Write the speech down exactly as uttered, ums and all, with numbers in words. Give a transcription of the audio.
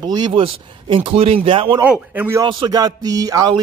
Believe was including that one. Oh, and we also got the Ali.